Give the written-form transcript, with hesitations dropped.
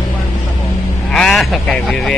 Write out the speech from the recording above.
Ah, okay, BBM.